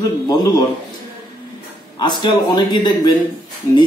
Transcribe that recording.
বন্ধুগণ, আজকাল অনেকেই দেখবেন।